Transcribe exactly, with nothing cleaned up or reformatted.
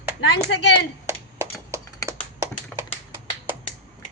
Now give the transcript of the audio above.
Nine second.